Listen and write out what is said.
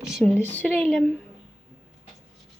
Şimdi sürelim.